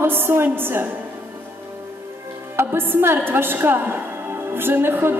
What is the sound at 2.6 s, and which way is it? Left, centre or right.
A woman's voice, right.